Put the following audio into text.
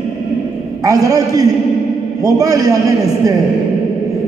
Azalaki mobali ya reine Ester.